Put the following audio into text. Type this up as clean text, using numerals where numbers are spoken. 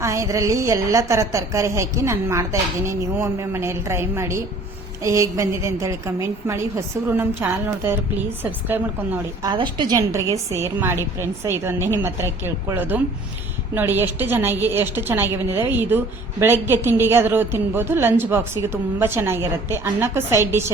ಇದರಲ್ಲಿ ಎಲ್ಲ ಥರ ತರಕಾರಿ ಹಾಕಿ ನಾನು ಮಾಡ್ತಾ ಇದ್ದೀನಿ. ನೀವು ಒಮ್ಮೆ ಮನೆಯಲ್ಲಿ ಟ್ರೈ ಮಾಡಿ, ಹೇಗೆ ಬಂದಿದೆ ಅಂತೇಳಿ ಕಮೆಂಟ್ ಮಾಡಿ. ಹೊಸಬ್ರು ನಮ್ಮ ಚಾನಲ್ ನೋಡ್ತಾ ಇದ್ರೆ ಪ್ಲೀಸ್ ಸಬ್ಸ್ಕ್ರೈಬ್ ಮಾಡ್ಕೊಂಡು ನೋಡಿ. ಆದಷ್ಟು ಜನರಿಗೆ ಶೇರ್ ಮಾಡಿ ಫ್ರೆಂಡ್ಸ್. ಇದೊಂದೇ ನಿಮ್ಮ ಹತ್ರ ಕೇಳ್ಕೊಳ್ಳೋದು. ನೋಡಿ, ಎಷ್ಟು ಚೆನ್ನಾಗಿ ಬಂದಿದ್ದಾವೆ. ಇದು ಬೆಳಗ್ಗೆ ತಿಂಡಿಗಾದರೂ ತಿನ್ಬೋದು, ಲಂಚ್ ಬಾಕ್ಸಿಗೆ ತುಂಬ ಚೆನ್ನಾಗಿರುತ್ತೆ. ಅನ್ನಕ್ಕೂ ಸೈಡ್ ಡಿಶ್.